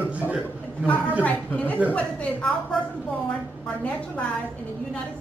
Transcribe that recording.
Yeah. All right, and this is what it says: all persons born or naturalized in the United